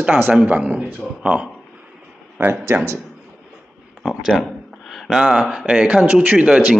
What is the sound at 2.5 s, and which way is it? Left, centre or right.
Speech, right.